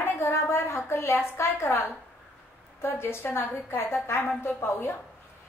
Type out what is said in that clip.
आणि घराबाहेर हाकलल्यास काय कराल? तर ज्येष्ठ नागरिक कायदा काय म्हणतोय पाहूया.